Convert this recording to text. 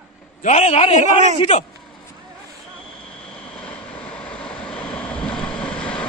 झरे झरे हेर्नु छिटो।